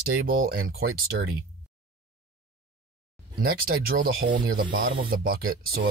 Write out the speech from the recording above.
Stable and quite sturdy. Next, I drilled a hole near the bottom of the bucket so a